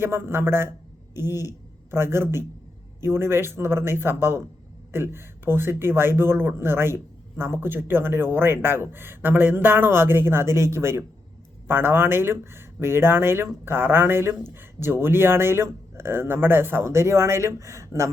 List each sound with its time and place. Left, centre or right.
0.0 s speech: right